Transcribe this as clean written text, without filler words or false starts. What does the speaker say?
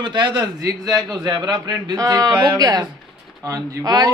बताया था zig zag और ज़ेबरा प्रिंट बिल हाँ, हाँ जी। वो।